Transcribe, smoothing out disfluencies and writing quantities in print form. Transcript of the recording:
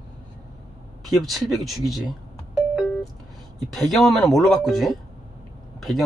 BF700이 죽이지. 이 배경화면은 뭘로 바꾸지? 배경.